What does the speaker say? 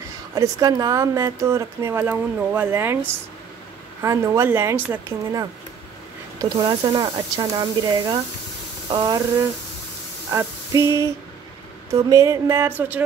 और इसका नाम मैं तो रखने वाला हूँ नोवा लैंड्स। हाँ, नोवा लैंड्स रखेंगे ना, तो थोड़ा सा ना अच्छा नाम भी रहेगा। और अभी तो मैं आप सोच रहा।